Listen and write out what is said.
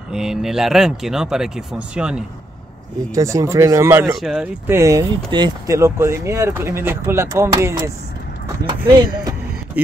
En el arranque, ¿no? Para que funcione. Y está sin freno de mano. Viste, este loco de miércoles me dejó la combi sin freno.